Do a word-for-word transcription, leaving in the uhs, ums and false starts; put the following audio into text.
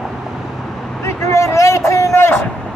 He created eighteen nations.